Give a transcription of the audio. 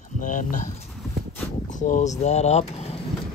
And then we'll close that up.